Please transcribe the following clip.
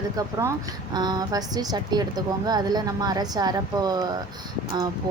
அதுக்கப்புறம் ஃபஸ்ட்டு சட்டி எடுத்துக்கோங்க. அதில் நம்ம அரைச்ச அரைப்பை.